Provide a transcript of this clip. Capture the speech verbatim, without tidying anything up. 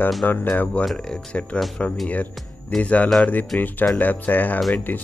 Turn on navbar et cetera from here. These all are the pre-installed apps. I haven't installed.